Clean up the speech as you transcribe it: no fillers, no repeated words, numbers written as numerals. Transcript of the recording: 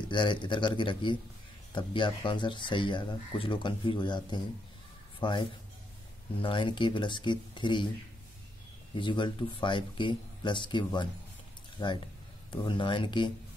इधर इधर करके रखिए तब भी आपका आंसर सही आएगा। कुछ लोग कंफ्यूज हो जाते हैं। 5 9k plus के 3 is equal to 5k plus के 1, राइट। तो 9k।